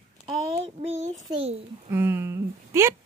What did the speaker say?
A B C ទៀត។